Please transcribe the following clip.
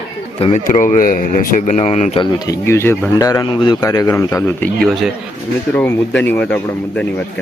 તો મિત્રો, હવે રસોઈ બનાવવાનું ચાલુ થઈ ગયું છે, ભંડારાનું બધું કાર્યક્રમ ચાલુ થઈ ગયો છે. મિત્રો, મુદ્દાની વાત, આપણે મુદ્દાની વાત.